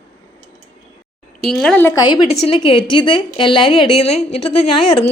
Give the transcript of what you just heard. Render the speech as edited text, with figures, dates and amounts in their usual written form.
നിങ്ങളല്ലേ കൈ പിടിച്ചെന്നെ കയറ്റിയത് എല്ലാവരും ഇടയിന്ന്. എന്നിട്ടെന്താ ഞാൻ ഇറങ്ങ.